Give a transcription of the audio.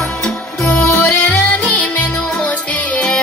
Durerea nimeni nu știe.